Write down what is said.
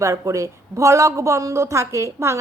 করে ভলক বন্ধ থাকে।